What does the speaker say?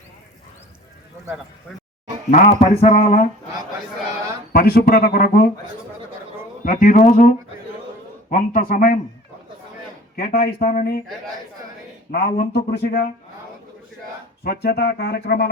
నా పరిసరాల పరిశుభ్రత కొరకు ప్రతిరోజు కొంత సమయం కేటాయిస్తానని, నా వంతు కృషిగా స్వచ్ఛతా కార్యక్రమాల.